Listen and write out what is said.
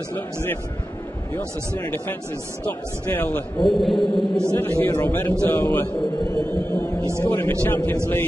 Looked as if the Osasuna defence has stopped still. Sergi Roberto, he scored in the Champions League.